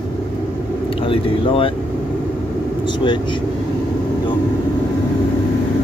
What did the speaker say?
LED light, switch, got.